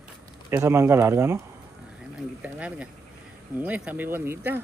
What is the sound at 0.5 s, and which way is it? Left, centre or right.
Speech, centre.